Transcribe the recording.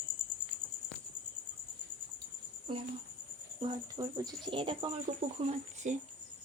দেখো ঘর দুয়ার গুছাচ্ছি। এই দেখো আমার গপু ঘুমাচ্ছে।